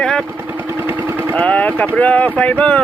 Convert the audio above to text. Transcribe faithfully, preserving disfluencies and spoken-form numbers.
ครับ เอ่อกับเรือไฟเบอร์